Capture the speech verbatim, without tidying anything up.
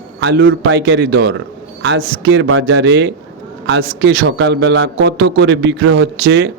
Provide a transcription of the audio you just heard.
আলুর পাইকারি দর আজকের বাজারে আজকে সকালবেলা কত করে বিক্রয় হচ্ছে।